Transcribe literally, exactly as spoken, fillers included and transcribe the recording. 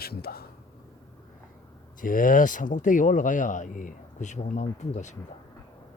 있습니다. 제 산꼭대기 올라가야 이 구십오 나무 뿌리가 있습니다.